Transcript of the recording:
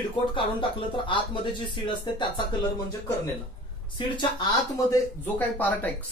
सीडकोट काढून टाकलं तर आतमध्ये जी सीड असते त्याचा कलर म्हणजे कर्नेल. सीडच्या आतमध्ये जो काही पार्ट आहे.